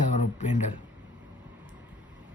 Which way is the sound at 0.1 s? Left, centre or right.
Left.